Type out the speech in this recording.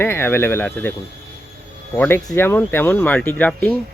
Available আছে। দেখুন caudex যেমন তেমন মাল্টিগ্রাফটিং।